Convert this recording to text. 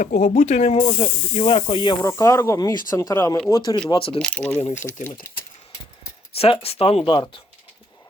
Такого бути не може. В Iveco Єврокарго між центрами отворів 21,5 см. Це стандарт.